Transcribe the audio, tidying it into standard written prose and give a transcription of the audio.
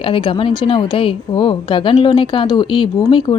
అది గమనించిన ఉదయ్, ఓ గగన్లోనే కాదు ఈ భూమి కూడా.